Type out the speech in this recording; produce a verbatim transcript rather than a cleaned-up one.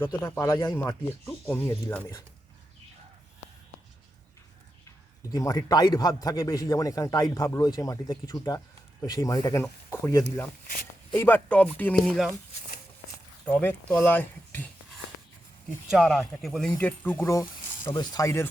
যতটা পারা যায় মাটি একটু কমিয়ে দিলাম এর। যদি মাটি টাইট ভাব থাকে বেশি, যেমন এখানে টাইট ভাব রয়েছে মাটিতে কিছুটা, তো সেই মাটিটাকে খড়িয়ে দিলাম। এইবার টবটি আমি নিলাম, টবের তলায় একটি চারা, যাকে বলে ইটের টুকরো, টবের সাইডের।